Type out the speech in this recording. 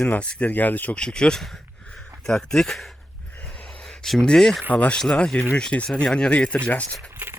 Lastikler geldi çok şükür. Taktık. Şimdi Alaş'la 23 Nisan yan yana getireceğiz.